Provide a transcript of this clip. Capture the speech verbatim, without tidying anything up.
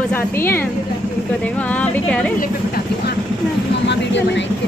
हो जाती हैं। इनको देखो, हाँ अभी कह रहे मम्मा वीडियो बनाएगी।